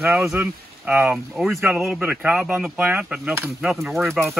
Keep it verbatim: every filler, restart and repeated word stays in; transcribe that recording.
Housing. Um, always got a little bit of cob on the plant, but nothing, nothing to worry about.